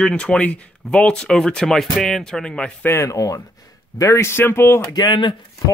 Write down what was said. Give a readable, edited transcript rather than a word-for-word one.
120 volts over to my fan, turning my fan on. Very simple. Again,